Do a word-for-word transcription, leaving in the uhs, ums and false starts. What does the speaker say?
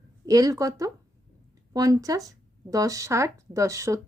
এল কত? পঞ্চাশ, দশ ষাট, দশ সত্তর।